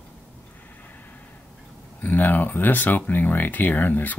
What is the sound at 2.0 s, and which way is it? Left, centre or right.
Speech, left.